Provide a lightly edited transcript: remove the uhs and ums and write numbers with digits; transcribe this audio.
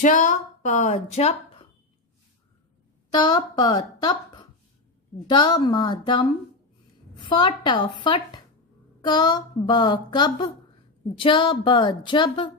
ज प जप, त प तप, द म दम, फ ट फट, क ब कब, ज ब जब।